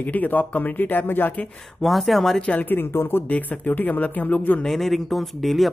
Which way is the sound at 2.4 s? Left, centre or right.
Left.